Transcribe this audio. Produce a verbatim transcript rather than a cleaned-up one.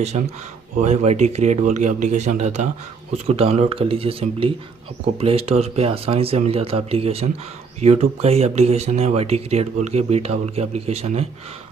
वो है Y T create बोल के एप्लीकेशन रहता, उसको डाउनलोड कर लीजिए। सिंपली आपको प्ले स्टोर पे आसानी से मिल जाता एप्लीकेशन। यूट्यूब का ही एप्लीकेशन है Y T create बोल के, बीटा बोल के एप्लीकेशन है।